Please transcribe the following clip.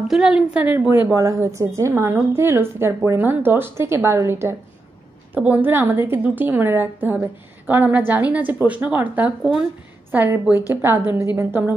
আব্দুল আলিম স্যারের বইয়ে বলা হয়েছে যে মানবদেহে লসিকার পরিমাণ 10 থেকে 12 লিটার। তো বন্ধুরা, আমাদেরকে দুটিই মনে রাখতে হবে, কারণ আমরা জানি না যে প্রশ্নকর্তা কোন স্যারের বইকে প্রাধান্য দিবেন। তো আমরা